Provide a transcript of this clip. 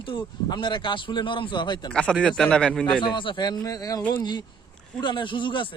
কিন্তু আপনারা কাশ ফুলে নরম সোয়া পাইতেন। কাঁচা দিতে না ফ্যান পিন্দাইলে। কাঁচা মাছা ফ্যান লঙ্গি উড়ানোর সুযোগ আছে।